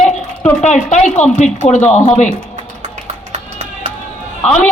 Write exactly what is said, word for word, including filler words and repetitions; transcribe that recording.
টোটালটাই কমপ্লিট করে দেওয়া হবে। আমি।